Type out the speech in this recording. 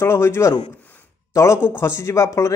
ହୋଇଯିବାରୁ ତଳକୁ ଖସିଯିବା ଫଳରେ।